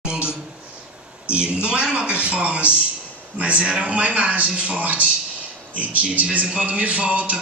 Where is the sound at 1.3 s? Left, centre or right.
Right.